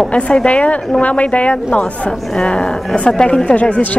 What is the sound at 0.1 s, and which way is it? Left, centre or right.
A woman's voice, left.